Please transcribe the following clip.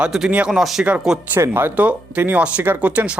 হয়তো তিনি এখন অস্বীকার করছেন, হয়তো তিনি অস্বীকার করছেন।